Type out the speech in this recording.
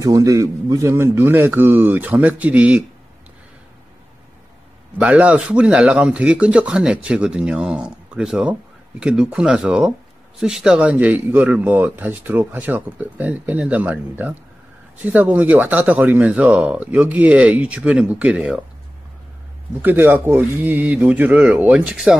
좋은데, 뭐냐면 눈에 그 점액질이 수분이 날아가면 되게 끈적한 액체거든요. 그래서 이렇게 넣고 나서 쓰시다가 이제 이거를 뭐 다시 드랍 하셔갖고 빼낸단 말입니다. 쓰시다 보면 이게 왔다 갔다 거리면서 여기에 이 주변에 묻게 돼요. 묻게 돼갖고 이 노즐을 원칙상